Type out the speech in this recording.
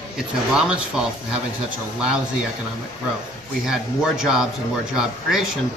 It's Obama's fault for having such a lousy economic growth. If we had more jobs and more job creation,